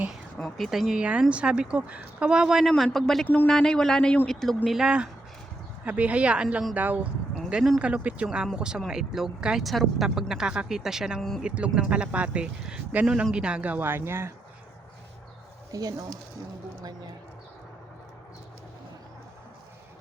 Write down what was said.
O, kita nyo yan? Sabi ko, kawawa naman, pagbalik nung nanay, wala na yung itlog nila. Sabi, hayaan lang daw. Ganun kalupit yung amo ko sa mga itlog. Kahit sa rooftop, pag nakakakita siya ng itlog ng kalapate, ganun ang ginagawa niya. Ayan oh, yung bunga niya.